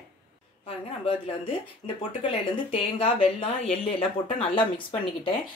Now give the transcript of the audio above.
பாருங்க, நம்ம இதில் வந்து இந்த பொட்டுக்கடலையிலேருந்து தேங்காய், வெல்லம், எள்ளு எல்லாம் போட்டு நல்லா மிக்ஸ் பண்ணிக்கிட்டேன்.